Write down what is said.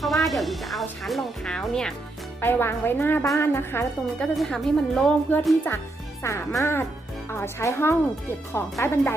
เพราะว่าเดี๋ยวอยู่จะเอาชั้นรองเท้าเนี่ยไปวางไว้หน้าบ้านนะคะแล้วตรงนี้ก็จะทำให้มันโล่งเพื่อที่จะสามารถ ใช้ห้องเก็บของใต้บันได